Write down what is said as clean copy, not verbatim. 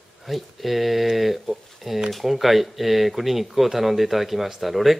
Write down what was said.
はい、今回、クリニックを頼んでいただきましたロレッ。